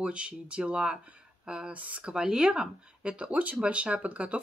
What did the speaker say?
Рабочие дела с кавалером — это очень большая подготовка.